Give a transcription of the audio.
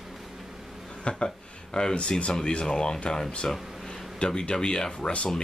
I haven't seen some of these in a long time, so. WWF WrestleMania.